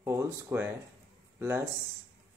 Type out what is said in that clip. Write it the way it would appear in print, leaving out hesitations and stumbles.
Whole square plus.